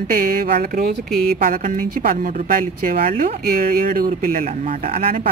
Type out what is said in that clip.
అంటే వాళ్ళకి రోజుకి 11 నుంచి 13 రూపాయలు ఇచ్చేవాళ్ళు, ఏడుగురు పిల్లలు అనమాట. అలానే.